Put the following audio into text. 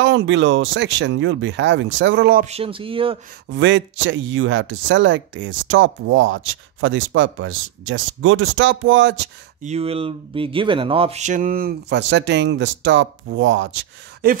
Down below section, you'll be having several options here, which you have to select a stopwatch for this purpose. Just go to stopwatch. You will be given an option for setting the stopwatch. If